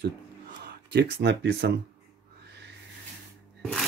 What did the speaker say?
Текст написан.